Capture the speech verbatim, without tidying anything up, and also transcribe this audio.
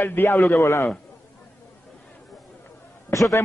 El diablo que volaba. Eso te